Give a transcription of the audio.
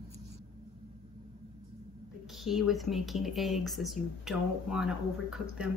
The key with making eggs is you don't want to overcook them.